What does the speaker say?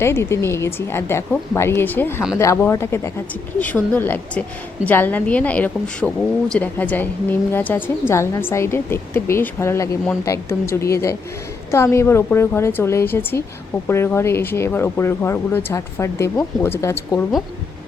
দিতে নিয়ে গেছি। আর দেখো বাড়ি এসে আমাদের আবহাওয়াটাকে দেখাচ্ছি, কি সুন্দর লাগছে। জানলা দিয়ে না এরকম সবুজ দেখা যায়, নিম গাছ আছে জানলার সাইডে, দেখতে বেশ ভালো লাগে, মনটা একদম জুড়িয়ে যায়। তো আমি এবার ওপরের ঘরে চলে এসেছি। ওপরের ঘরে এসে এবার ওপরের ঘরগুলো ঝাটফাট দেবো, গোছগাছ করব।